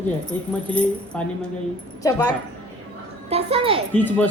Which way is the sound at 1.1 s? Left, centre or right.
Centre.